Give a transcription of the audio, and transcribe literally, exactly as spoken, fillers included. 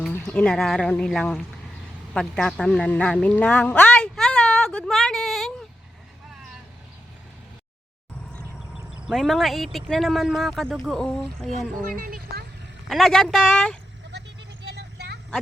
Inararaw nilang pagtatamnan namin ng... Ay! Hello! Good morning! May mga itik na naman mga kadugo, oh. Ayan, oh. Ala dyan, te!